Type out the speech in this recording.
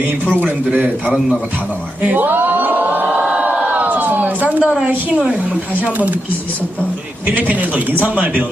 메인 프로그램들에 다라 누나가 다 나와요. 네. 정말 산다라의 힘을 정말 다시 한번 느낄 수 있었던. 필리핀에서 인사말 배운.